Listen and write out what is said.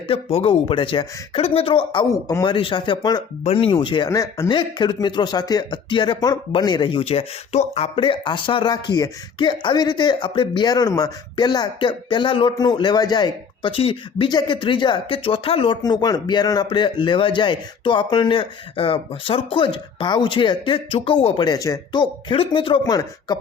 તે ભોગવવું પડે છે. ખેડૂત મિત્રો, આવું અમારી સાથે પણ બન્યું છે અને અનેક ખેડૂત મિત્રો સાથે અત્યારે પણ બની રહ્યું છે. તો આપણે આશા રાખીએ કે આવી રીતે આપણે બિયારણમાં પહેલાં કે પહેલાં લોટનું લેવા જાય, પછી બીજા કે ત્રીજા કે ચોથા લોટનું પણ બિયારણ આપણે લેવા જાય તો આપણને સરખો જ ભાવ છે તે ચૂકવવો પડે છે. તો ખેડૂત મિત્રો પણ.